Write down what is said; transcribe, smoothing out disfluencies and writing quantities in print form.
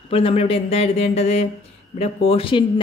അപ്പോൾ നമ്മളിവിടെ എന്താ എഴുതേണ്ടത്? ഇവിടെ കോഷ്യൻറ്റിന്.